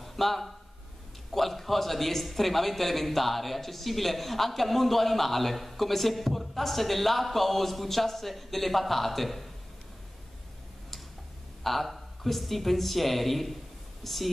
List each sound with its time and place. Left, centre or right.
0.0 s a sound: centre
1.3 s a man's voice: centre
11.6 s a man's voice: centre